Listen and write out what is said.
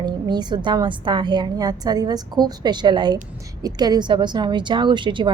आणि मी सुद्धा मस्त आहे. आणि आजचा दिवस खूप स्पेशल आहे. इतक्या दिवसापासून आम्ही ज्या गोष्टीची वाट